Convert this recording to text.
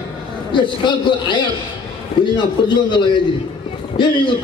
यस खालको आयात हुनेमा प्रतिबन्ध लगाइदिने। यही।